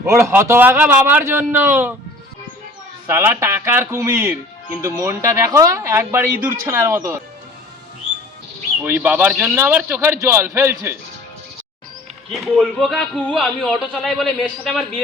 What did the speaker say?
ওর হতভাগা বাবার জন্য। সালা টাকার কুমির, কিন্তু মনটা দেখো একবার ইঁদুর ছানার মতো। ওই বাবার জন্য আবার চোখের জল ফেলছে। কি বলবো কাকু, আমি অটো চালাই বলে মেয়ের সাথে আমার বিয়ে।